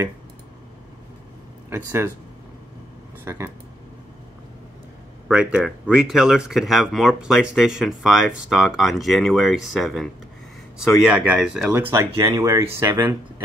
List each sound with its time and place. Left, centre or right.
1.7 s speech: centre
3.3 s speech: centre
5.3 s speech: centre
11.8 s speech: centre